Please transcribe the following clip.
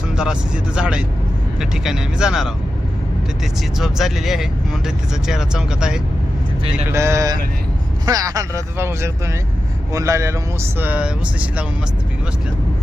सुंदर असे जिथं झाड आहेत त्या ठिकाणी आम्ही जाणार आहोत. तर त्याची झोप झालेली आहे म्हणून तिचा चेहरा चमकत आहे. इकडं आंध्रात पाहू शकतो मी, ऊन लागलेलं ऊस, ऊसाशी लावून मस्तपैकी बसल्या.